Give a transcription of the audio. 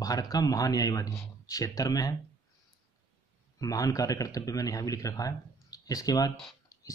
भारत का महान्यायवादी 76 में है। महान कार्य कर्तव्य मैंने यहाँ भी लिख रखा है। इसके बाद।